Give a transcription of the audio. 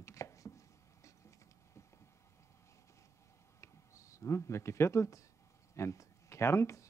So, wird geviertelt, entkernt.